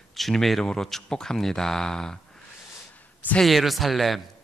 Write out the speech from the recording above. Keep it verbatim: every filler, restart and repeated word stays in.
주님의 이름으로 축복합니다. 새 예루살렘.